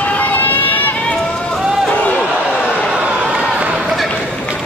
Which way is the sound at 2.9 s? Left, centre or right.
Centre.